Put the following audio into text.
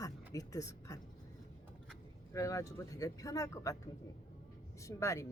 니트 스판. 그래가지고 되게 편할 것 같은 신발입니다.